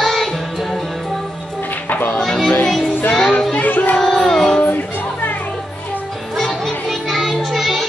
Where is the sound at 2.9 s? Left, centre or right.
Left.